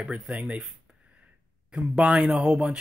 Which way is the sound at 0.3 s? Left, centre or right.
Right.